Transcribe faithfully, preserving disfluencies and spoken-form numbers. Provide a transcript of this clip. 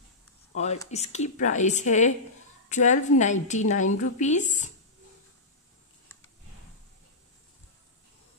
और इसकी प्राइस है twelve ninety nine rupees.